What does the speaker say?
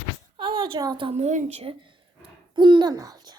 Alacağım önce bundan alacağım.